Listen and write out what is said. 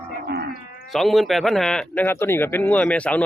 28,500นะครับ ตัวนี้ก็เป็นงัวแม่สาวน้อย